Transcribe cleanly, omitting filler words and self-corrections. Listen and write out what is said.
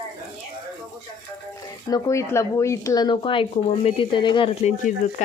नको इथला नको ऐकू मम्मी, तिथे नाही घरातल्यांची इज्जत.